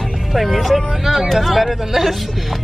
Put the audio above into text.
Play music? No, that's better than this.